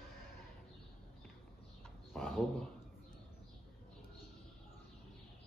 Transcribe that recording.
Arroba.